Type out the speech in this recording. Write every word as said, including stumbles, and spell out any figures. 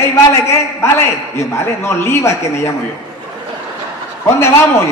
Ey, ¿vale qué? ¿Vale? Y yo, vale, no, Liva es que me llamo yo. ¿Dónde vamos?